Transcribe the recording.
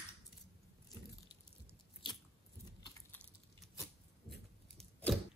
(no speech)